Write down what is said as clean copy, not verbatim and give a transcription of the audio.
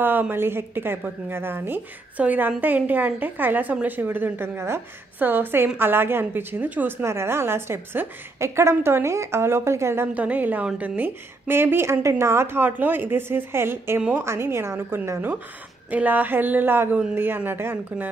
మళ్ళీ హెక్టిక్ అయిపోతుంది కదా అని. సో ఇదంతా ఏంటి అంటే కైలాసంలో శివుడిది ఉంటుంది కదా, సో సేమ్ అలాగే అనిపించింది. చూస్తున్నారు కదా, అలా స్టెప్స్ ఎక్కడంతోనే లోపలికి వెళ్ళడంతోనే ఇలా ఉంటుంది. మేబీ అంటే నా థాట్లో this is hell ఏమో అని నేను అనుకున్నాను, ఇలా హెల్ లాగా ఉంది అన్నట్టుగా అనుకున్నాను.